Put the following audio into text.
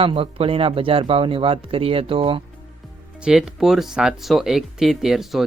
મગફળીના બજાર ભાવની વાત કરીએ તો જેતપુર 701થી 1300.